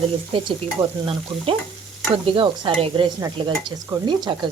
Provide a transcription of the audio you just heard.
కదిలిస్తే చితికిపోతుంది అనుకుంటే కొద్దిగా ఒకసారి ఎగరేసినట్లుగా ఇచ్చేసుకోండి. చక్కగా.